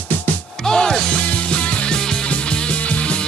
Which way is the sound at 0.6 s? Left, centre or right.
Centre.